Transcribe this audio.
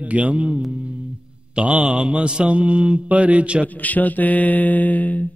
तामसं परिचक्षते।